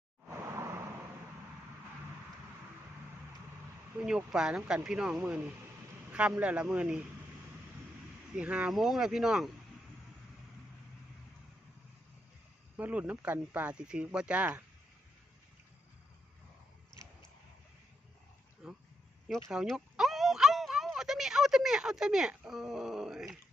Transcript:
มายกปลานำกันพี่น้องมื้อนี้ ค่ำแล้วล่ะมื้อนี้ สิ 5 โมงแล้วพี่น้อง มาลุ้นนำกันปลาสิถืกบ่จ้า เอา ยกเขายก เอา เอา เอา เอาแต่แม่ เอาแต่แม่ เอาแต่แม่ โอ้ย